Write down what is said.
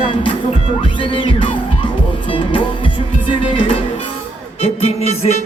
Çıkıp da güzelim, hortum olmuşum güzelim. Hepinizi.